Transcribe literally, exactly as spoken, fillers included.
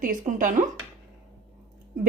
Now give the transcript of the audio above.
తీసుకుంటాను.